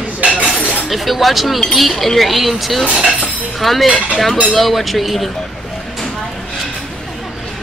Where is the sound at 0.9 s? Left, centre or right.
Centre.